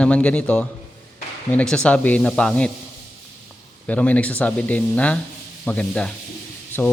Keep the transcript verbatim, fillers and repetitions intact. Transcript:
Naman ganito, may nagsasabi na pangit. Pero may nagsasabi din na maganda. So,